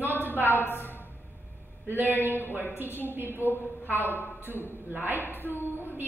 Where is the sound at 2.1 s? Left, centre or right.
Right.